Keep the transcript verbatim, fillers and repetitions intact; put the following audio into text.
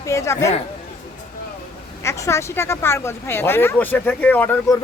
পেয়ে যাবেন। হ্যাঁ। একশো আশি টাকা পার গজ ভাইয়া, তাই না? ঘরে বসে থেকে অর্ডার করবে।